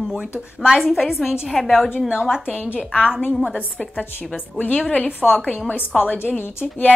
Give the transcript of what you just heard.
Muito, mas infelizmente Rebelde não atende a nenhuma das expectativas. O livro ele foca em uma escola de elite e é